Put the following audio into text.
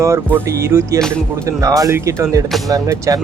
Over போட்டு 27 run கொடுத்து 4 wicket வந்து எடுத்திருந்தாங்க.